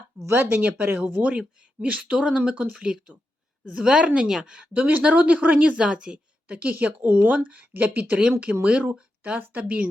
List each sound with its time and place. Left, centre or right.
0.3 s speech: right
1.2 s speech: centre
4.7 s speech: right
6.6 s speech: right